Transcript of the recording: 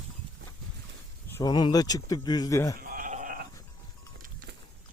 Sonunda çıktık düzlüğe.